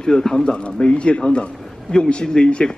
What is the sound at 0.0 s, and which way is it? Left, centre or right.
A man's voice, centre.